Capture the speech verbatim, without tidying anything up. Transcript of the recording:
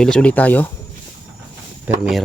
Release ulit tayo. Pero meron.